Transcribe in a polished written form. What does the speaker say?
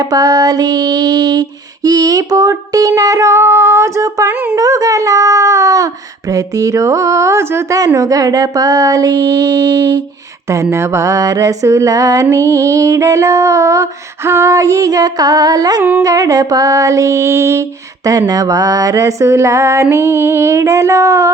గడపాలి. ఈ పుట్టిన రోజు పండుగలా ప్రతిరోజు తను గడపాలి. తన వారసుల నీడలో హాయిగా కాలం గడపాలి. తన వారసుల నీడలో.